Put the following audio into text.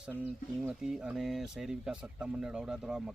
Team હતી અને શહેરી વિકાસ સત્તા મંડળ ઔડા દ્વારા.